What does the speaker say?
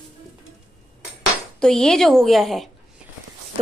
तो ये जो हो गया है।